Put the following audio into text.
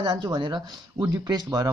जान्छु भनेर ऊ डिप्रेस्ड भएर।